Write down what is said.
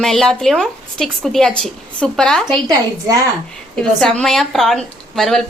நம்ம எல்லாத்துலயும் ஸ்டிக்ஸ் குத்தியாச்சு. சூப்பரா டைட் ஆயிடுச்சா? இது செம்மையா பிரான் வறுவல்.